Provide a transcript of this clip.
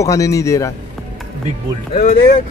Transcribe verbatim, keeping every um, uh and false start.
खाने नहीं दे रहा है। Big bull.